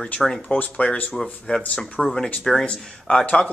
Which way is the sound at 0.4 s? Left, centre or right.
Left.